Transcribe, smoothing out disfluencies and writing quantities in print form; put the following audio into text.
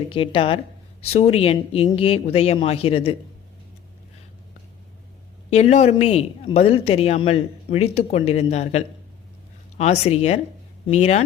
கேட்டார், சூரியன் எங்கே உதயமாகிறது? எல்லோருமே பதில் தெரியாமல் விழித்து கொண்டிருந்தார்கள். ஆசிரியர் மீரா.